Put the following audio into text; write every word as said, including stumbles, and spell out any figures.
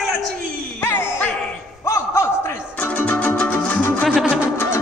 Mariachi. ¡Hey! ¡Un, dos, tres!